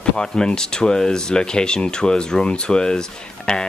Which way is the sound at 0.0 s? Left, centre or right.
Centre.